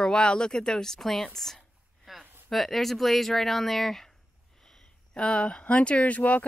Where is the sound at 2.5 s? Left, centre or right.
Centre.